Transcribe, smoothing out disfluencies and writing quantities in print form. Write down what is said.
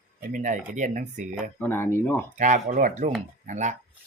แอดมินไอก็เรียนหนังสือ เอาหน้านี้เนาะ ครับ เอาโลดลุง นั่นละ